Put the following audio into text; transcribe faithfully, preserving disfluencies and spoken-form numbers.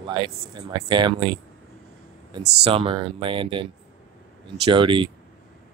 Life and my family and Summer and Landon and Jody.